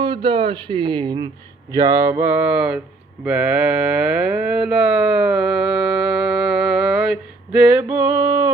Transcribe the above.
উদাসীন যাবার বেলায় দেব।